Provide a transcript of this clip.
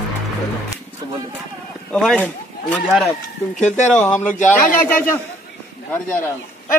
इसको बोल देता। ओ भाई हम लोग जा रहे हैं, तुम खेलते रहो, हम लोग जा रहे हैं। जाओ जाओ जाओ, घर जा रहा हूँ।